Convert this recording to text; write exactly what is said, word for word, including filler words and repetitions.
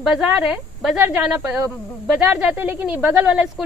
बाजार है, बाजार जाना, बाजार जाते हैं, लेकिन ये बगल वाला स्कूल।